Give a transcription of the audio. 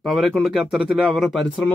അപ്പൊ അവരെ കൊണ്ടൊക്കെ അത്തരത്തിൽ അവരുടെ പരിശ്രമം.